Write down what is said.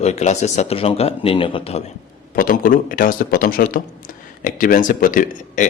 ওই ক্লাসের ছাত্র সংখ্যা নির্ণয় করতে হবে। প্রথম ক্লু, এটা হচ্ছে প্রথম শর্ত। একটি বেঞ্চে প্রতি